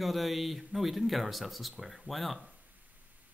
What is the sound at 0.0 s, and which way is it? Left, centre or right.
Speech, centre.